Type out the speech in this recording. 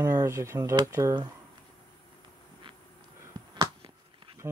There's a conductor.